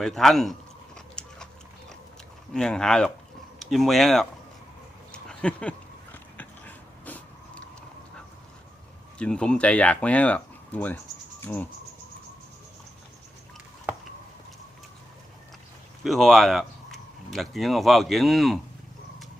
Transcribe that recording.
ไปทัน ยังหาดอก อิ่มบ่แฮงแล้ว กินสมใจอยากบ่แฮงแล้ว ดูนี่ คือเขาว่าล่ะ อยากกินหยังก็ฟ้าวกิน